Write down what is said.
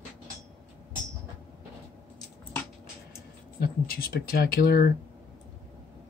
Nothing too spectacular.